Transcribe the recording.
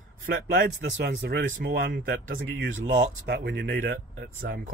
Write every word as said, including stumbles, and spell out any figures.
Flat blades, this one's the really small one that doesn't get used lots, but when you need it, it's um, quite